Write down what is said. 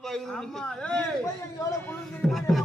ஆமா, ஏய். போய் எங்க எவ்வளவு குளிர் தெரியுமா?